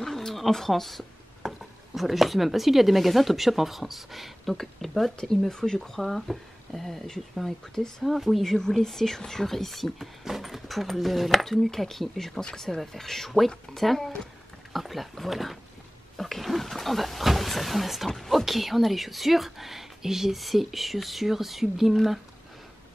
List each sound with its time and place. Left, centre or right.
0.0 s a sound: centre
1.4 s a sound: centre
2.0 s speech: centre
5.1 s speech: left
5.8 s speech: centre
7.4 s speech: centre
8.0 s speech: centre
8.5 s speech: centre
20.3 s speech: centre